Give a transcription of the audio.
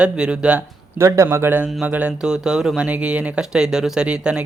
ತದ್ವಿರುದ್ಧ. ದೊಡ್ಡ ಮಗಳಂತೂ ತವರು ಮನೆಗೆ ಏನೇ ಕಷ್ಟ ಇದ್ದರೂ ಸರಿ, ತನಗೆ.